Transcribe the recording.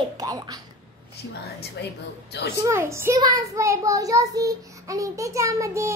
करा. शिवांश वैभव जोशी. शिवांश वैभव जोशी आणि त्याच्यामध्ये.